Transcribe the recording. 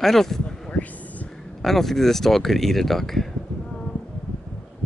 I don't think this dog could eat a duck.